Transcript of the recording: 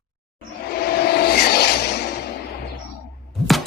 (no speech)